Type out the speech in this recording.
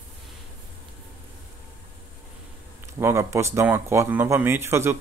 Logo após dar uma corda novamente e fazer o